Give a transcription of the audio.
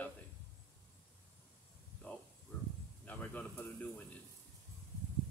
Nothing. So now we're going to put a new one in.